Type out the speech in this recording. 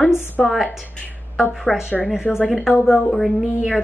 One spot of pressure, and it feels like an elbow or a knee or